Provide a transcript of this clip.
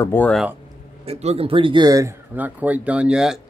Boreout. It's looking pretty good. We're not quite done yet.